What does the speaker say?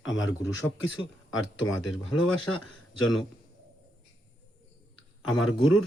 আমার গুরু সব কিছু, আর তোমাদের ভালোবাসা যেন আমার গুরুর।